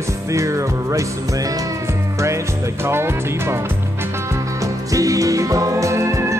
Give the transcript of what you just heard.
Fear of a racing man is a crash they call T-bone. T-bone.